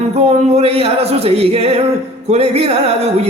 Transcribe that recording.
கோன்முறை அரசு செய்க குறைவிலாது.